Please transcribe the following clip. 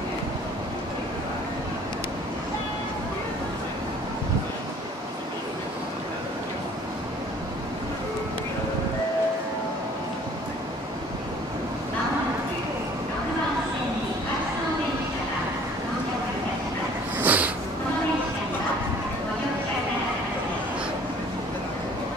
まもなく6番線に回送電車が到着いたします。この電車にはご乗車いただけません。